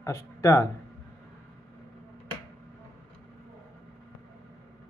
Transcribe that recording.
Star.